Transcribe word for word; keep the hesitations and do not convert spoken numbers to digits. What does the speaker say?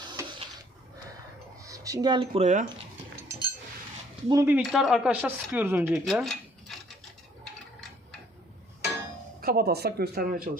Şimdi geldik buraya. Bunu bir miktar arkadaşlar sıkıyoruz öncelikle. Kabataslak göstermeye çalışıyorum.